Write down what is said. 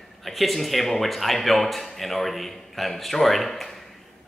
A kitchen table, which I built and already kind of destroyed.